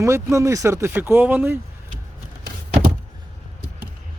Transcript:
Митнений, сертифікований.